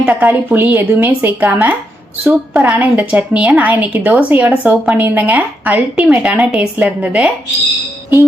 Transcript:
தக்காளி புளி எதுவுமே சேர்க்காம சூப்பரான இந்த சட்னியை நான் இன்னைக்கு தோசையோட சர்வ் பண்ணியிருந்தேங்க. அல்டிமேட்டான டேஸ்ட்ல இருந்தது.